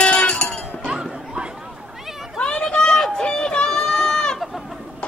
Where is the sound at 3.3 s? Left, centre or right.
Left.